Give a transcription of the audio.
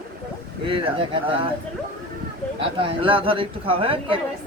ধর একটু খাও। হ্যাঁ।